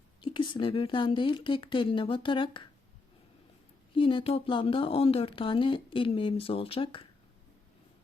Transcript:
İkisine birden değil, tek teline batarak yine toplamda 14 tane ilmeğimiz olacak.